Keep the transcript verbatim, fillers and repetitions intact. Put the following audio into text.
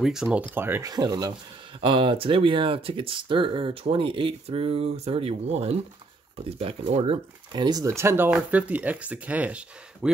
Weeks of multiplier. I don't know. Uh, today we have tickets twenty-eight through thirty-one. Put these back in order. And these are the ten dollar fifty X the cash. We